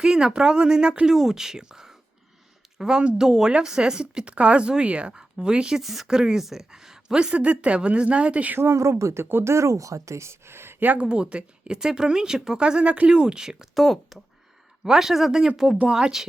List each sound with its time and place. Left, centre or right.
0.0 s a woman's voice: centre
1.1 s a woman's voice: centre
5.7 s a woman's voice: centre; by 8.5 s right
8.7 s speech: right
9.3 s speech: right
10.8 s speech: right
11.0 s a woman's voice: centre
13.7 s a woman's voice: centre